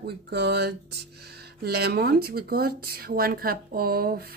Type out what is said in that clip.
We got lemon, we got 1 cup of